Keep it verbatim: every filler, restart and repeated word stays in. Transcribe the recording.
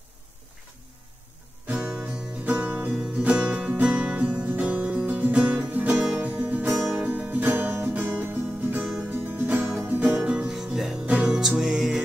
That little twin.